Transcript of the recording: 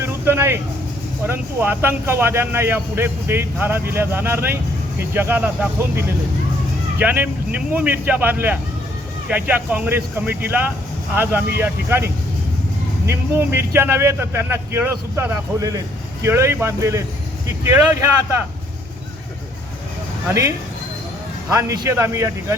विरुद्ध नाही, परंतु आतंकवाद्यांना यापुढे कुठेही थारा दिल्या जाणार नाही हे जगाला दाखवून दिलेलं आहे. ज्याने निंबू मिरच्या बांधल्या त्याच्या काँग्रेस कमिटीला आज आम्ही या ठिकाणी निंबू मिरच्या नव्हे तर त्यांना केळंसुद्धा दाखवलेले आहेत, केळंही बांधलेले आहेत की केळं घ्या आता. आणि हा निषेध आम्ही या ठिकाणी.